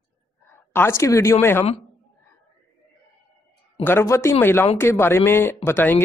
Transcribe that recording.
आज के वीडियो में हम गर्भवती महिलाओं के बारे में बताएंगे।